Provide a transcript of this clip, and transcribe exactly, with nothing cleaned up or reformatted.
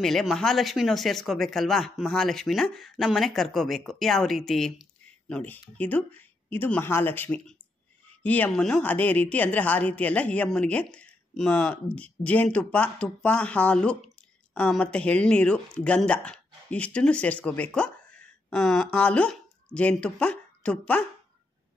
ಮೇಲೆ ಮಹಾಲಕ್ಷ್ಮಿ ನಾವು ಸೇರಿಸ್ಕೋಬೇಕಲ್ವಾ, ಮಹಾಲಕ್ಷ್ಮಿನ ನಮ್ಮ ಮನೆಗೆ ಕರ್ಕೋಬೇಕು. ಯಾವ ರೀತಿ ನೋಡಿ, ಇದು ಇದು ಮಹಾಲಕ್ಷ್ಮಿ. ಈ ಅಮ್ಮನು ಅದೇ ರೀತಿ, ಅಂದರೆ ಆ ರೀತಿಯಲ್ಲ, ಈ ಅಮ್ಮನಿಗೆ ಮ ಜೇನುತುಪ್ಪ, ತುಪ್ಪ, ಹಾಲು, ಮತ್ತು ಎಳ್ನೀರು, ಗಂಧ ಇಷ್ಟನ್ನು ಸೇರಿಸ್ಕೋಬೇಕು. ಹಾಲು, ಜೇನುತುಪ್ಪ, ತುಪ್ಪ.